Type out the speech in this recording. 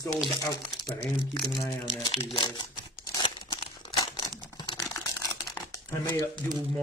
Sold out, but I am keeping an eye on that for you guys. I may do more.